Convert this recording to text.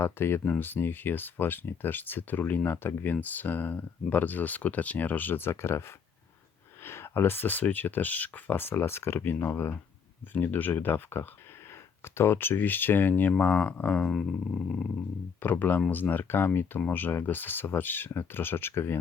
Jednym z nich jest właśnie też cytrulina, tak więc bardzo skutecznie rozrzedza krew. Ale stosujcie też kwas L-askorbinowy w niedużych dawkach. Kto oczywiście nie ma problemu z nerkami, to może go stosować troszeczkę więcej.